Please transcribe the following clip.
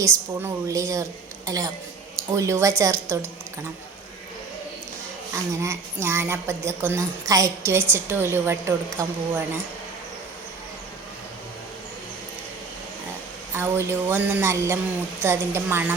Teaspoon ഉള്ളി ചേർത്ത്, അല്ല, ഉലുവ ചേർത്ത് കൊടുക്കണം. അങ്ങനെ ഞാനപ്പം ഇതൊക്കെ ഒന്ന് കയറ്റി വെച്ചിട്ട് ഉലുവ ഇട്ട് കൊടുക്കാൻ പോവുകയാണ്. ആ ഉലുവ ഒന്ന് നല്ല മൂത്ത് അതിന്റെ മണം.